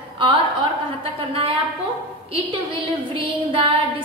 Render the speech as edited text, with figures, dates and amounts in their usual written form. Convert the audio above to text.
और कहाँ तक करना है आपको? It will bring the